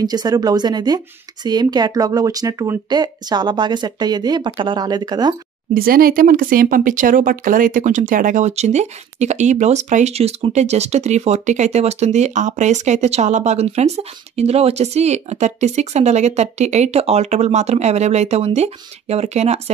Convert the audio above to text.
చేశారు బ్లౌజ్ అనేది. సేమ్ క్యాటలాగ్లో వచ్చినట్టు ఉంటే చాలా బాగా సెట్ అయ్యేది, బట్ అలా రాలేదు కదా. డిజైన్ అయితే మనకి సేమ్ పంపించారు, బట్ కలర్ అయితే కొంచెం తేడాగా వచ్చింది. ఇక ఈ బ్లౌజ్ ప్రైస్ చూసుకుంటే జస్ట్ 340కి అయితే వస్తుంది. ఆ ప్రైస్కి అయితే చాలా బాగుంది ఫ్రెండ్స్. ఇందులో వచ్చేసి 36 అండ్ అలాగే 38 ఆల్టరబుల్ మాత్రం అవైలబుల్ అయితే ఉంది. ఎవరికైనా.